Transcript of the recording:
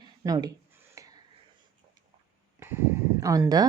ನೋಡಿ, on the